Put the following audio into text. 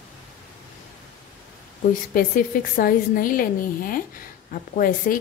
कोई specific size नहीं लेनी है आपको, ऐसे ही।